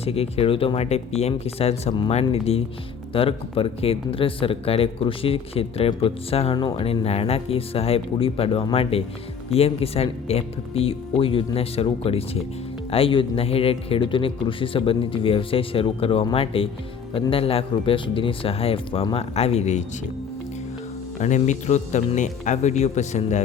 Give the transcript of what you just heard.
છે કે ખેડૂતો માટે પીએમ કિસાન સન્માન નિધિ તર્ક પર કેન્દ્ર સરકારે કૃષિ ક્ષેત્રે પ્રોત્સાહનો અને નાણાકીય સહાય પૂરી પાડવા માટે પીએમ કિસાન એફપીઓ યોજના શરૂ કરી છે. આ યોજના હેઠળ ખેડૂતોને કૃષિ સંબંધિત વ્યવસાય શરૂ કરવા માટે 15 લાખ રૂપિયા સુધીની સહાય આપવામાં આવી રહી છે. અને મિત્રો, તમને આ વિડીયો પસંદ આવે.